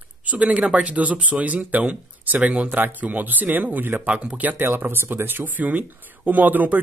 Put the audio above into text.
Subindo aqui na parte das opções, então, você vai encontrar aqui o modo cinema, onde ele apaga um pouquinho a tela para você poder assistir o filme. O modo não